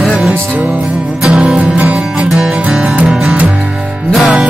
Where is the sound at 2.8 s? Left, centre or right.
Right.